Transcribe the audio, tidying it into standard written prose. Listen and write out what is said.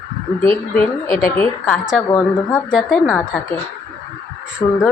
দেখবেন এটাকে কাঁচা গন্ধভাব যাতে না থাকে, সুন্দর।